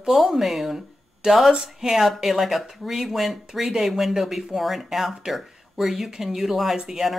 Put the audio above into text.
Full moon does have a 3-day window before and after where you can utilize the